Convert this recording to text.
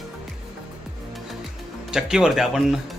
चक्कीवरती आपण.